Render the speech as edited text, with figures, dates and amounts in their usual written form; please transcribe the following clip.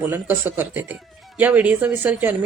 कसं करते ते. या वेडीचं विसर्जन मी.